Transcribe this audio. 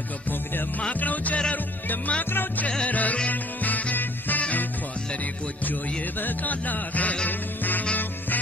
ቦግ ደማቅ ነው ጨረሩ፣ ደማቅ ነው ጨረሩ፣ እንኳን ለኔ ጎጆ ይበቃል አገሩ።